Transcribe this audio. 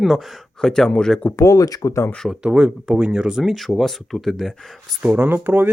Хоча, може, яку полочку там що, то ви повинні розуміти, що у вас отут іде в сторону провід.